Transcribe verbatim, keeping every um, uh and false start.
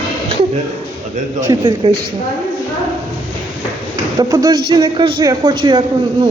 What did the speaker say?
Де, а де Даня? Вчителька йшла. Та подожди, не кажи, я хочу як, ну.